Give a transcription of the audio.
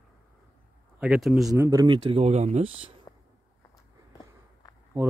Agatimizni 1 metrga olganmiz.